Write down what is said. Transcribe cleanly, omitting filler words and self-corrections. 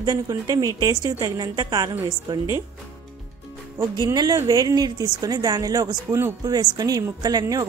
వద్దనుకుంటే మీ టేస్ట్కి తగినంత కారం వేసుకోండి. ఒక గిన్నెలో వేడి నీరు తీసుకొని దానిలో ఒక స్పూన్ ఉప్పు వేసుకొని ఈ ముక్కలన్నీ ఒక